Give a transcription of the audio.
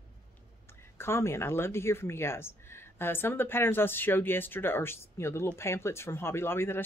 Comment. I love to hear from you guys. Some of the patterns I showed yesterday, or, you know, the little pamphlets from Hobby Lobby that I